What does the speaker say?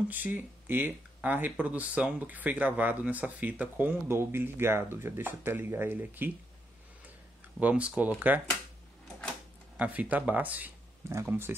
E a reprodução do que foi gravado nessa fita com o Dolby ligado. Já deixa eu até ligar ele aqui. Vamos colocar a fita BASF, né, como vocês